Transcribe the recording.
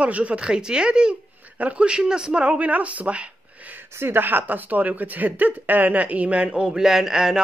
تفرجوا في خيتي هادي، راه كلشي الناس مرعوبين على الصباح. السيدة حاطه story وكتهدد، أنا ايمان اوبلان أنا.